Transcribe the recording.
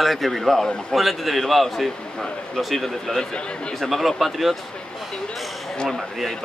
Athletic de Bilbao, a lo mejor. Un Athletic de Bilbao, sí. Los Eagles de Filadelfia. Y sin embargo los Patriots, como el Madrid ahí.